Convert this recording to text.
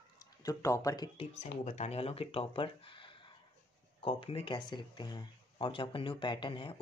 जो टॉपर के टिप्स हैं वो बताने वाला हूँ कि टॉपर कॉपी में कैसे लिखते हैं और जो आपका न्यू पैटर्न है।